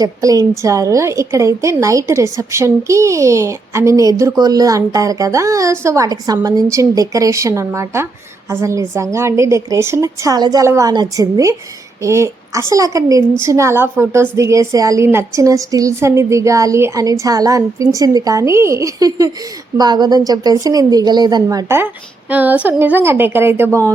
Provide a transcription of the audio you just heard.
స్టెప్పులు వేయించారు. ఇక్కడైతే నైట్ రిసెప్షన్కి, I mean ఎదుర్కోళ్ళు అంటారు కదా, సో వాటికి సంబంధించిన డెకరేషన్ అనమాట. అసలు నిజంగా అండి డెకరేషన్ నాకు చాలా చాలా బాగా నచ్చింది. అసలు అక్కడ నించుని అలా ఫొటోస్ దిగేసేయాలి, నచ్చిన స్టిల్స్ అన్ని దిగాలి అని చాలా అనిపించింది. కానీ బాగోదని చెప్పేసి నేను దిగలేదనమాట. సో నిజంగా డెకర్ అయితే బాగుంది.